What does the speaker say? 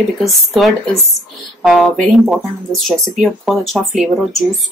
Because curd is very important in this recipe और बहुत अच्छा फ्लेवर और जूस।